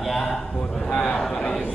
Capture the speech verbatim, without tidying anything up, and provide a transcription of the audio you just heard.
ยะ พุทธาปริ